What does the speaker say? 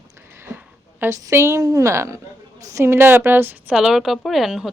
আর same similar আপনার সালোয়ার কাপড় and.